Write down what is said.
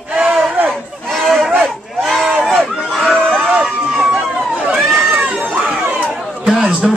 Guys, don't.